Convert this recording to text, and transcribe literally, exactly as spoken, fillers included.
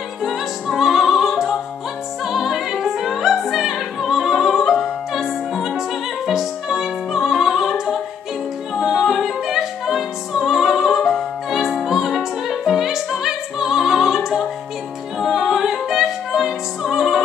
Gestade und sein süßer Ruh, des Mutterfischleins Vater im klaren Bächlein zu, des Mutterfischleins Vater im klaren Bächlein zu.